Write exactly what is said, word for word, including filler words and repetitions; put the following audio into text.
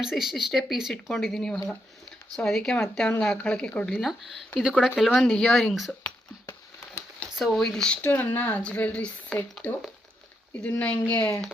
ಇಷ್ಟಿಷ್ಟೇ piece ಇಟ್ಕೊಂಡಿದ್ದೀನಿ ಇವಾಗ. So ಅದಕ್ಕೆ ಮತ್ತೆ ಅವ್ನಿಗೆ ಹಾಕೊಳ್ಳೋಕ್ಕೆ ಕೊಡಲಿಲ್ಲ. ಇದು ಕೂಡ ಕೆಲವೊಂದು ಇಯರಿಂಗ್ಸು. ಸೊ ಇದಿಷ್ಟು ನನ್ನ ಜ್ಯುವೆಲ್ರಿ ಸೆಟ್ಟು. ಇದನ್ನು ಹಿಂಗೆ.